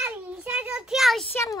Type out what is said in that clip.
一下就跳向。